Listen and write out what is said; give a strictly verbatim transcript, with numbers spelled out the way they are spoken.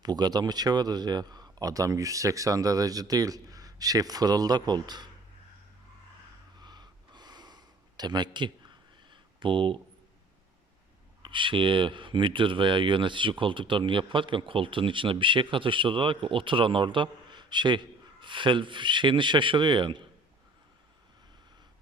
Bu kadar mı çevirir ya? Adam yüz seksen derece değil, şey fırıldak oldu. Demek ki bu şeye müdür veya yönetici koltuklarını yaparken koltuğun içine bir şey katıştırıyorlar ki oturan orada şey fel, şeyini şaşırıyor yani.